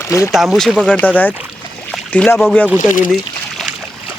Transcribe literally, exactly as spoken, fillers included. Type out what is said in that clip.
म्हणजे तांबूशी पकडतात आहेत. तिला बघूया कुठं गेली.